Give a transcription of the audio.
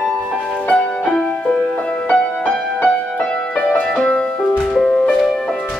(no speech)